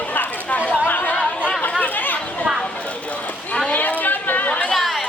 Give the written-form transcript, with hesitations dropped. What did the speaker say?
ไม่ได้